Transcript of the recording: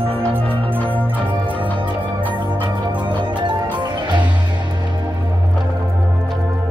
(no speech)